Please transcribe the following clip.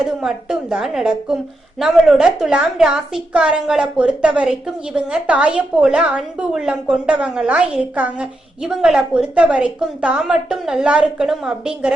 மட்டும்தான் நடக்கும். நம்மளோட துலாம் ராசிக்காரங்களை பொறுத்த வரைக்கும் இவங்க தாயை போல அன்பு உள்ளம் கொண்டவங்களா இருக்காங்க. இவங்களை பொறுத்த வரைக்கும் தான் மட்டும் நல்லா இருக்கணும் அப்படிங்கிற